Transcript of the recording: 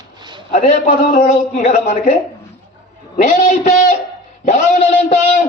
అదే పదం రోల్ అవుతుంది కదా మనకి. నేనైతే ఎలా ఉన్నాడంట?